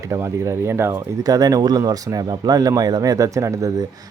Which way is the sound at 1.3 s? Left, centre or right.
Right.